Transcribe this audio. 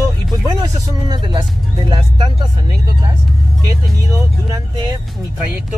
Y pues bueno, esas son una de las tantas anécdotas que he tenido durante mi trayecto.